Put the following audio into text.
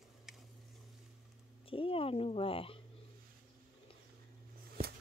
Die nu.